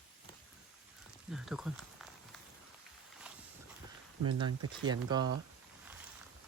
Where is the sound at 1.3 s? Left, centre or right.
Centre.